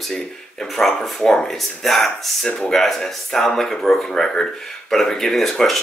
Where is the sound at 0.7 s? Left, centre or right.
Centre.